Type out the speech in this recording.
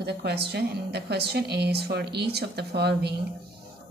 The question, and the question is, for each of the following,